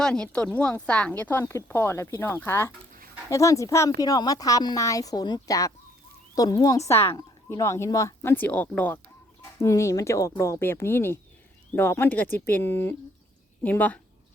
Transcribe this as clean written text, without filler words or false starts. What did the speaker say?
ท่อนเห็นต้นม่วงสร้างยายท่อนขึ้นพ่อแล้วพี่น้องคะ ยายท่อนสิพาพี่น้องมาทำนายฝนจาก ต้นม่วงสร้างพี่น้องเห็นบ่มันสิออกดอก นี่มันจะออกดอกแบบนี้นี่ ดอกมันก็จะเป็น เห็นบ่